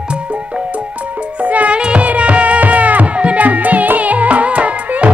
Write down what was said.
Salira kedah.